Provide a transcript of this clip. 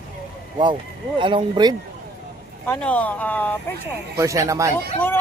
Wow. Anong breed? Ano, Persian. Persian naman. Puro.